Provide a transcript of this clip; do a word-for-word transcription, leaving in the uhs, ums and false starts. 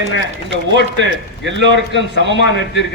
என்ன, இந்த ஓட்டு எல்லோருக்கும் சமமா நிறுத்தியிருக்க.